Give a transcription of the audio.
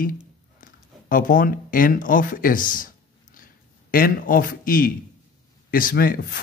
Upon N of S, N of E इसमें।